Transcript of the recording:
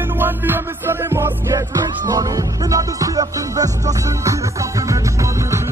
One day, me say me must get rich money. Inna the safe invest just in case I fi make sure me.